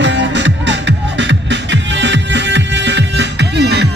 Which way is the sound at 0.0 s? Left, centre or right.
Right.